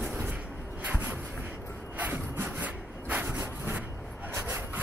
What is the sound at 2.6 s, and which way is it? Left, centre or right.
Rub, right.